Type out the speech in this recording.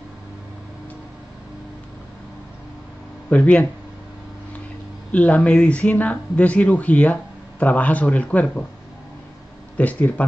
Pues bien, la medicina de cirugía trabaja sobre el cuerpo, te extirpan.